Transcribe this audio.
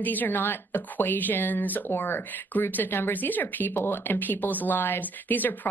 These are not equations or groups of numbers. These are people and people's lives. These are